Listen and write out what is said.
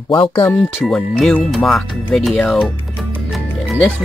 Welcome to a new MOC video. In this